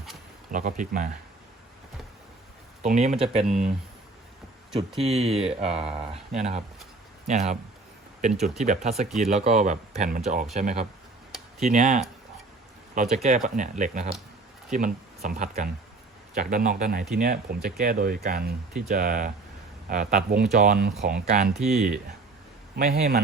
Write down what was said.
เราก็พลิกมา ตรงนี้มันจะเป็น จุดที่ เนี่ยนะครับ เนี่ยนะครับ เป็นจุดที่แบบ touch screen แล้วก็แบบแผ่นมันจะออกใช่ไหมครับ ทีเนี้ย เราจะแก้เนี่ยเหล็กนะครับ ที่มันสัมผัสกัน จากด้านนอกด้านในทีเนี้ยผมจะแก้โดยการที่จะ ตัดวงจรของการที่ ไม่ให้มัน